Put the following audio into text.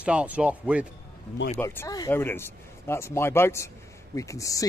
Starts off with my boat. There it is. That's my boat. We can see.